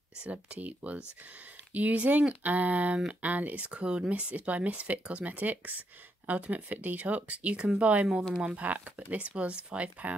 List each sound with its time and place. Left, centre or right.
0.2 s speech: right